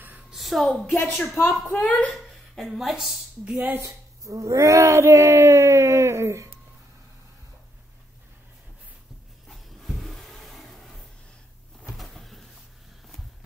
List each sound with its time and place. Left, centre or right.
0.3 s a woman's voice: centre
1.0 s a woman's voice: left
2.1 s a woman's voice: centre
3.4 s speech: right
3.8 s speech: right
9.5 s a sound: centre